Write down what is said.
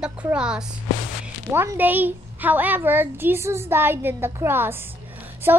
The cross. One day, however, Jesus died in the cross. So